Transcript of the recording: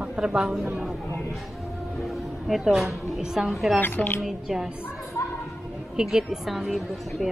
Trabaho ng mga to. Ito, isang pirasong medyas. Higit 1,000 sa pera.